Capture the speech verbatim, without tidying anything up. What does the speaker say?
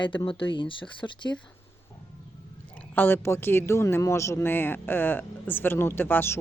Йдемо до інших сортів. Але поки йду, не можу не е, звернути вашу